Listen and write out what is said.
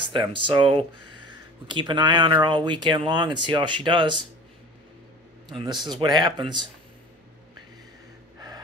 Them. So we'll keep an eye on her all weekend long and see how she does. And this is what happens.